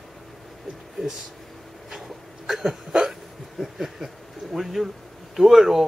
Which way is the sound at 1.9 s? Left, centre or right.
Centre.